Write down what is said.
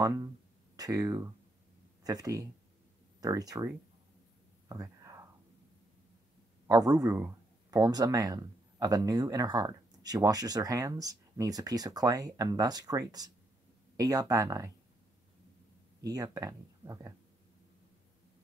1, 2, 50, 33. Okay. Aruru forms a man of a new inner heart. She washes her hands, kneads a piece of clay, and thus creates Iyabani. Iyabani. Okay.